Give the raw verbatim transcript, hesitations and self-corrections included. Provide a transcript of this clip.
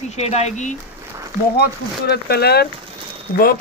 Shade आएगी, बहुत खूबसूरत कलर, वर्क।